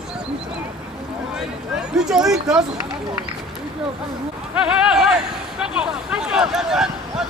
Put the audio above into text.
ბიჭო, იქ გაზო.